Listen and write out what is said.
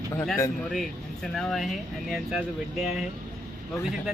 विलास मोरे यांचं नाव आहे आणि यांचा आज बड्डे आहे. बघू शकता.